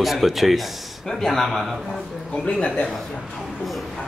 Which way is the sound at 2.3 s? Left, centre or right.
Left.